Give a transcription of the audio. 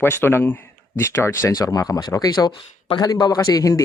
pwesto ng discharge sensor, mga kamaster. Okay, so pag halimbawa kasi hindi